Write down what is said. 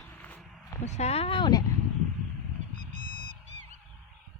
เมื่อเช้าเนี่ย